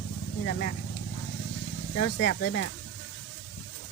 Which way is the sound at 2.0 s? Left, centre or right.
Left.